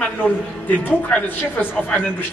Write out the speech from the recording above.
Man nun den Bug eines Schiffes auf einen